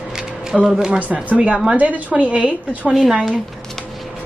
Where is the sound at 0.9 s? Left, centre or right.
Right.